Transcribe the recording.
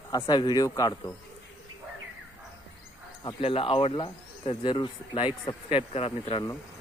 असा व्हिडिओ काढतो. आपल्याला आवडला तर जरूर लाईक, सबस्क्राईब करा मित्रांनो.